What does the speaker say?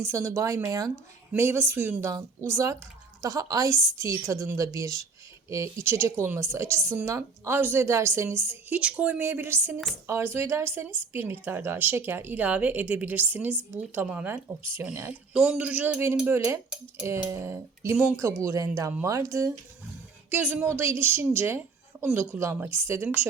İnsanı baymayan, meyve suyundan uzak, daha iced tea tadında bir içecek olması açısından arzu ederseniz hiç koymayabilirsiniz. Arzu ederseniz bir miktar daha şeker ilave edebilirsiniz. Bu tamamen opsiyonel. Dondurucuda benim böyle limon kabuğu rendem vardı. Gözüme o da ilişince onu da kullanmak istedim.